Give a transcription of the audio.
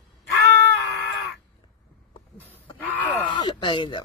Ay, no.